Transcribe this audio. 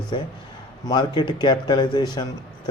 Market capitalisation.